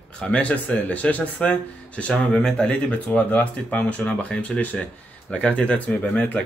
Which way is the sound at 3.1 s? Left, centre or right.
Left.